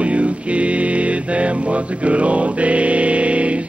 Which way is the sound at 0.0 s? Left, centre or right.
Right.